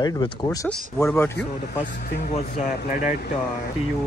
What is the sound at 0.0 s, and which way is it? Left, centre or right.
Speech, centre.